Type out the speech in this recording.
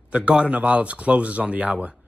The Garden of Olives closes on the hour.